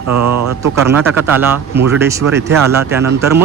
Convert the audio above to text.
तो कर्नाटकात आला, मुर्डेश्वर येथे आला. त्यानंतर मग.